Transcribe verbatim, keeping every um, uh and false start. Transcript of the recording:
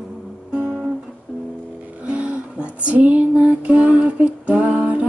마치 낙엽이 떨어.